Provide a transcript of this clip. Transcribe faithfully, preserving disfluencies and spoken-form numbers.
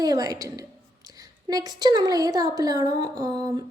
Save ആയിട്ടുണ്ട്. Next നമ്മൾ ഏത് ആപ്പിലാണോ